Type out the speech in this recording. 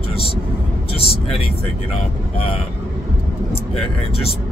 Just anything, you know, and just.